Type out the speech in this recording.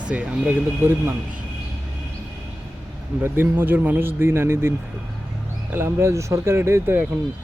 আমরা কিন্তু গরিব মানুষ, আমরা দিনমজুর মানুষ, দিন আনি দিন খাই। তাহলে আমরা সরকার এটাই তো এখন।